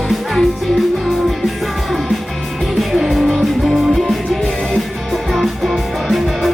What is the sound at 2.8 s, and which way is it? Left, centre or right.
Music, centre.